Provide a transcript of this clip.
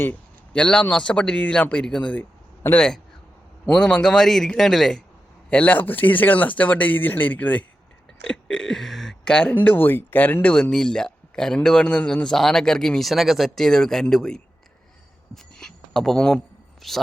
എല്ലാം നഷ്ടപ്പെട്ട രീതിയിലാണ് ഇപ്പോൾ ഇരിക്കുന്നത്. കണ്ടല്ലേ, മൂന്ന് മങ്കന്മാരി ഇരിക്കണല്ലേ, എല്ലാ പ്രതീക്ഷകളും നഷ്ടപ്പെട്ട രീതിയിലാണ് ഇരിക്കുന്നത്. കരണ്ട് പോയി, കരണ്ട് വന്നില്ല. കരണ്ട് വന്ന് സാധനമൊക്കെ ഇറക്കി മിഷനൊക്കെ സെറ്റ് ചെയ്ത് കരണ്ട് പോയി. അപ്പോൾ.